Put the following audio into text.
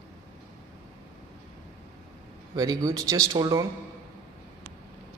Very good. Just hold on.